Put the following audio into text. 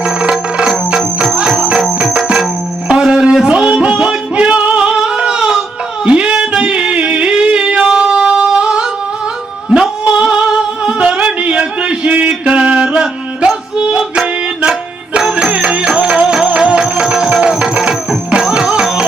ಅರರೆ ಸೌಭಾಗ್ಯ ಏನಯ್ಯ ನಮ್ಮ ಧರಣಿಯ ಕೃಷಿಕರ ಕಸುಬಿನ ಕರೆಯ.